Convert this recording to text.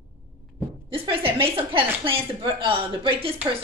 This person had made some kind of plans to break this person.